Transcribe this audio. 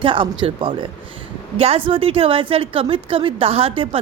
आमचूर powder. गॅसवरती ठेवायचं आणि कमीत कमी 10 ते